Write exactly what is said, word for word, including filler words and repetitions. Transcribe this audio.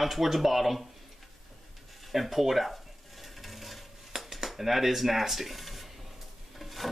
Towards the bottom and pull it out. And that is nasty.